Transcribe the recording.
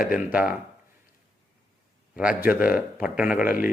ರಾಜ್ಯದ ಪಟ್ಟಣಗಳಲ್ಲಿ.